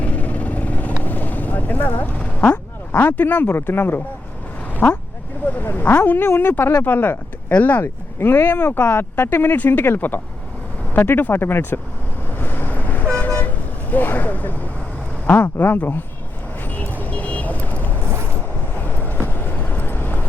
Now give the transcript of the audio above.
తిన్నారా? తిన్నాం బ్రో, తిన్నాం బ్రో. ఉన్ని ఉన్ని, పర్లే పర్లే, వెళ్ళాలి. ఇంకేమి ఒక 30 మినిట్స్ ఇంటికి వెళ్ళిపోతాం, 30 to 40 minutes. Ram bro.